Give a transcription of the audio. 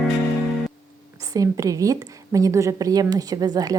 Всім привіт! Мені дуже приємно, що ви заглянули.